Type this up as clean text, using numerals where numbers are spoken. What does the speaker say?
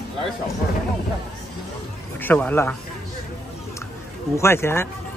来个小份的。我吃完了，5块钱。